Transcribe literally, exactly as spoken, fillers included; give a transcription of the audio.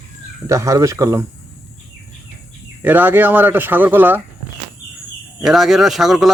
এটা হারভেস্ট করলাম। এর আগে আমার একটা সাগরকলা, এর আগে একটা সাগরকলা।